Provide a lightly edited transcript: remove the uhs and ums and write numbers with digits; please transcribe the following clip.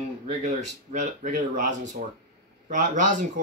Regular rosin core.